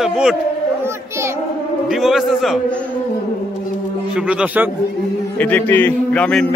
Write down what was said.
বুট ডিমও বেচতেছ? সুপ্রিয় দর্শক, এটি একটি গ্রামীণ।